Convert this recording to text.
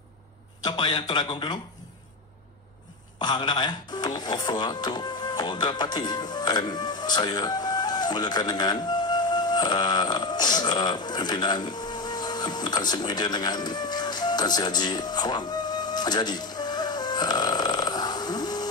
Siapa yang Tuan Agong dulu? Pahang dah ya. To offer to all the party, and saya mulakan dengan pimpinan Tan Sri Muhyiddin dengan Tan Sri Haji Awang Haji Hadi.